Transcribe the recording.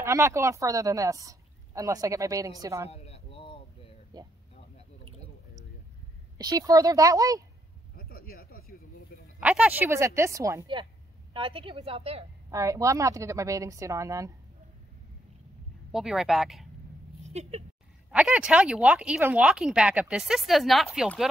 I'm not going further than this unless I get my bathing suit on. Side of that log there. Yeah. Out in that little middle area. Is she further that way? I thought she was a little bit on the I thought she was at this one. Yeah. No, I think it was out there. All right. Well, I'm going to have to go get my bathing suit on then. We'll be right back. I got to tell you, even walking back up this does not feel good.